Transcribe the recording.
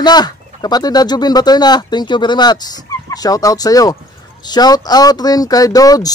Na, kapatid na Jubin Baterna, thank you very much. Shout out sa iyo. Shout out rin kay Dodge.